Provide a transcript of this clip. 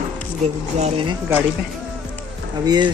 देखो जा रहे हैं गाड़ी पे। अब ये।